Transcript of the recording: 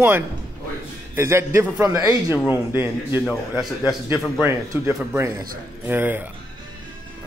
One, is that different from the aging room then? You know, that's a different brand, two different brands. Yeah.